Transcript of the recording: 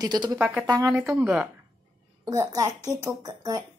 Ditutupi pakai tangan itu enggak? Enggak kayak gitu, kayak.